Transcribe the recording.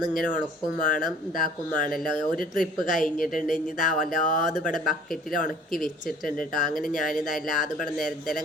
ഇങ്ങനെ ഉണക്കും വേണം, ഇതാക്കും വേണമല്ലോ. ഒരു ട്രിപ്പ് കഴിഞ്ഞിട്ടുണ്ട്. ഇനി ഇതാ വല്ലാതെ ഇവിടെ ബക്കറ്റിൽ ഉണക്കി വെച്ചിട്ടുണ്ട് കേട്ടോ. അങ്ങനെ ഞാനിതാ എല്ലാതും ഇവിടെ നിരന്തരം.